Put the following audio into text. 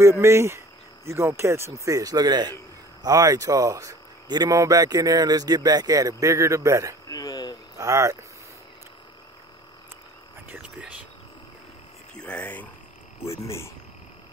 With me, you're going to catch some fish. Look at that. All right, Charles. Get him on back in there and let's get back at it. Bigger the better. All right. I catch fish if you hang with me.